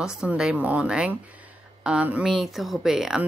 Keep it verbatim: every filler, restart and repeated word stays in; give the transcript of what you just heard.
A Sunday morning, and me to hubby, and